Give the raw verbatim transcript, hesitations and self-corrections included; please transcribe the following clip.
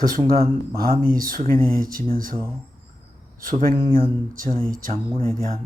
그 순간 마음이 숙연해지면서 수백 년 전의 장군에 대한